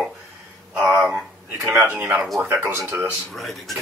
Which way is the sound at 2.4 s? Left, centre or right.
Right.